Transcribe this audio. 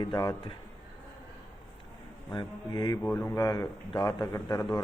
दांत, मैं यही बोलूँगा, दांत अगर दर्द हो।